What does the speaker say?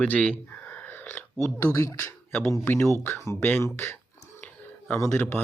যে ঔদ্যোগিক এবং বিনিয়োগ ব্যাংক আমাদের।